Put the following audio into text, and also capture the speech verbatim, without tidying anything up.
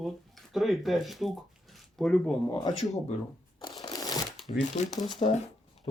От три-п'ять штук по-любому. А чого беру? Відповідь проста.